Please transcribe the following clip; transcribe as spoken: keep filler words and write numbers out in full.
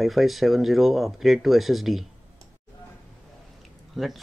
five five seven zero upgrade to S S D. Let's